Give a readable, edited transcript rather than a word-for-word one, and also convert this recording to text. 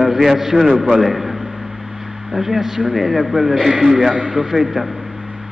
La reazione qual era? La reazione era quella di dire al profeta: